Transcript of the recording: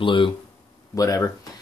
Blue, whatever.